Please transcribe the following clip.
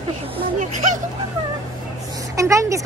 Mom, you're crying. I'm crying.